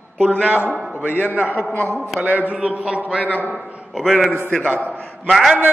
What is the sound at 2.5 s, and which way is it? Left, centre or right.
Speech, right.